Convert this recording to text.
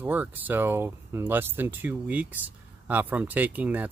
Work. So in less than 2 weeks from taking that